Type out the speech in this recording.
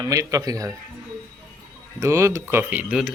Milk coffee খাবে? দুধ coffee, দুধ।